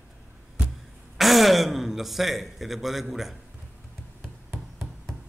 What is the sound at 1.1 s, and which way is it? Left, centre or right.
Speech, centre.